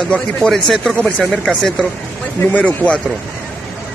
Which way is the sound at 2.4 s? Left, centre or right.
Left.